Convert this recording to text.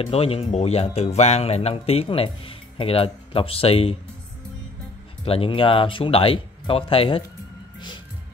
Nối những bộ dàn từ vang này, năng tiếng này, hay là lọc xì, là những xuống đẩy, các bác thay hết.